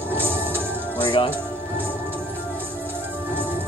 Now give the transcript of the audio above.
Where are you going?